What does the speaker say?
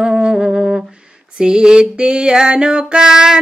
ಸಿದ್ಧಿಯನು.